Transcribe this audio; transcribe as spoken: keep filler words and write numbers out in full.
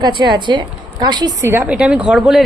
কাছে আছে কাশির সিরাপ, এটা আমি ঘর বলে।